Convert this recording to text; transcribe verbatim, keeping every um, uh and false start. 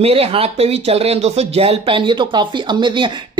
मेरे हाथ पे भी चल रहे हैं दोस्तों जेल पेन, ये तो काफी अमेजिंग है।